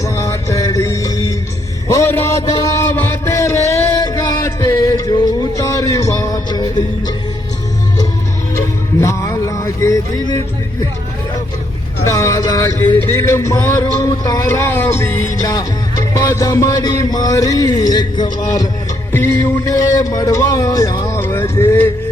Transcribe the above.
વાટડી, હો રાધા વાટે રે ઘાટે જો તારી વાટડી. ના લાગે દિલ, ના લાગે દિલ મારું તારા વિના, પદમડી મારી એકવાર પિયુને મળવા આવજે.